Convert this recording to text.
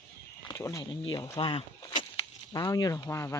Chỗ này nó nhiều hoa, bao nhiêu là hoa vàng.